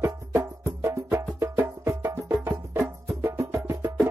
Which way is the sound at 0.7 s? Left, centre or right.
Right.